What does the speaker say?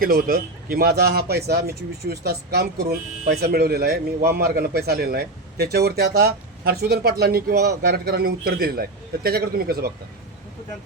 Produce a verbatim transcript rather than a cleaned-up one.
केलं होतं की माझा हा पैसा मी चोवीस चोवीस तास काम करून पैसा मिळवलेला आहे, मी वाम मार्गाने पैसा आलेला नाही. त्याच्यावरती आता हर्षवर्धन पाटलांनी किंवा गारटकरांनी उत्तर दिलेलं आहे, तर त्याच्याकडे तुम्ही कसं बघता?